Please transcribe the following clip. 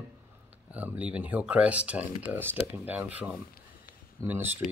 I'm leaving Hillcrest and stepping down from ministry.